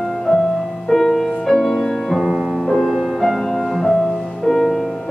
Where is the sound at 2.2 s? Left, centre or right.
Centre.